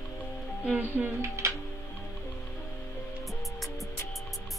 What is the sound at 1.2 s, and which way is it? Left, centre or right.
Speech, right.